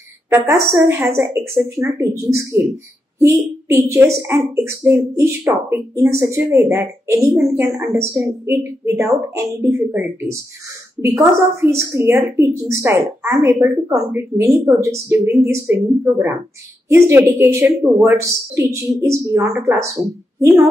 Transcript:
Prakash sir has an exceptional teaching skill. He teaches and explains each topic in such a way that anyone can understand it without any difficulties. Because of his clear teaching style, I am able to complete many projects during this training program. His dedication towards teaching is beyond the classroom. He not